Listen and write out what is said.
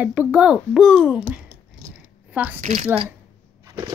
But go, boom! Fast as well.